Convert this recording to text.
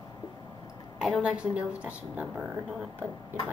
I don't actually know if that's a number or not, but it might.